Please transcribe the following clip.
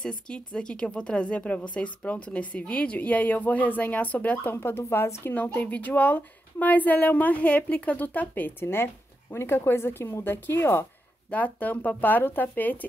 Esses kits aqui que eu vou trazer pra vocês pronto nesse vídeo, e aí eu vou resenhar sobre a tampa do vaso, que não tem videoaula, mas ela é uma réplica do tapete, né? A única coisa que muda aqui, ó, da tampa para o tapete.